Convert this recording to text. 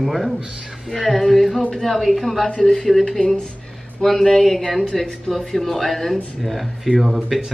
Somewhere else. Yeah, and we hope that we come back to the Philippines one day again to explore a few more islands. Yeah, a few other bits.